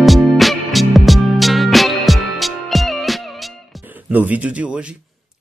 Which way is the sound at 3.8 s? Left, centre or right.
Right.